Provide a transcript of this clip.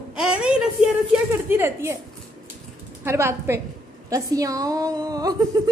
ऐवें ही रसिया रसिया करती रहती है हर बात पे, रसिया।